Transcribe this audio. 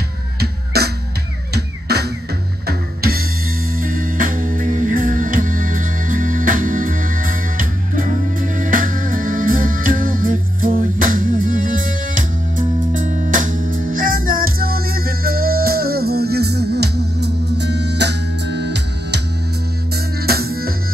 Only had one wish to do. I would do it for you. And I don't even know you.